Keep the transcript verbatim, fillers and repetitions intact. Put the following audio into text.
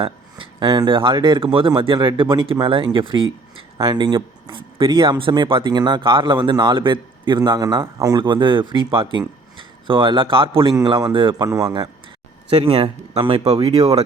And holiday இருக்கும்போது மத்தியானம் ரெண்டு மணிக்கு மேலே இங்கே ஃப்ரீ. அண்ட் இங்கே பெரிய அம்சமே பார்த்தீங்கன்னா, காரில் வந்து நாலு பேர் இருந்தாங்கன்னா அவங்களுக்கு வந்து free parking. So எல்லாம் கார் பூலிங்லாம் வந்து பண்ணுவாங்க. சரிங்க, நம்ம இப்போ வீடியோவோட.